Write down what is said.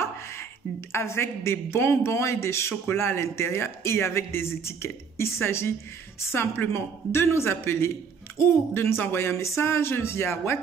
Avec des bonbons et des chocolats à l'intérieur et avec des étiquettes. Il s'agit simplement de nous appeler ou de nous envoyer un message via WhatsApp.